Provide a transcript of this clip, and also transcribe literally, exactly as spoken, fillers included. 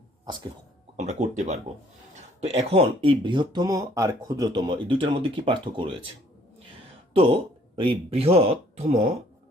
আজকে আমরা করতে পারবো। তো এখন এই বৃহত্তম আর ক্ষুদ্রতম, এই দুইটার মধ্যে কি পার্থক্য রয়েছে? তো এই বৃহত্তম।